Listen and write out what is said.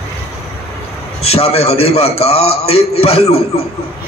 शाम गरीबा का एक पहलू।